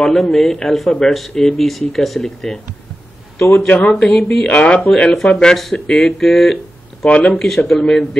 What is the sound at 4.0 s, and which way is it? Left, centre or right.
Speech, centre.